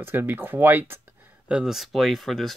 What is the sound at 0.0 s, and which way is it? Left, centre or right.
Speech, right.